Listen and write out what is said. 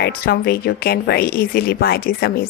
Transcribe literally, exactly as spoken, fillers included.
From where you can very easily buy this amazing.